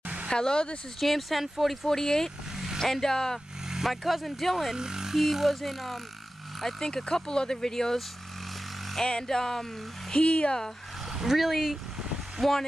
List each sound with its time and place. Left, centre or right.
0.3 s speech: left
0.9 s speech: centre
1.9 s speech: centre
2.5 s vehicle: centre
2.8 s speech: centre
3.6 s vehicle: centre
3.9 s speech: centre
4.7 s speech: centre
5.2 s speech: centre
9.0 s speech: centre
10.1 s speech: left
11.1 s speech: centre